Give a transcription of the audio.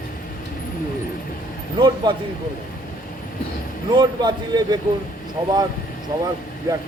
Note বাতিল করলেন। Note বাতিলে দেখুন সবার সবার বিরাট।